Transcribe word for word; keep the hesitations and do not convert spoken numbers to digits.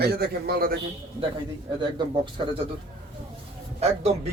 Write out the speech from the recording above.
এই যে দেখেন মালটা দেখেন, দেখাই দিই, এটা একদম বক্স কাটের চাদর, একদম।